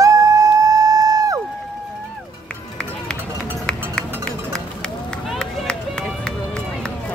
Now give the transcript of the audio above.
It's really like.